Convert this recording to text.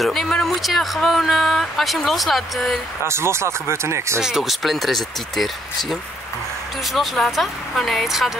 Nee, maar dan moet je gewoon, als je hem loslaat... Als het loslaat gebeurt er niks. Er zit ook een splinter in zijn tiet hier. Zie je hem? Doe eens loslaten. Oh nee, het gaat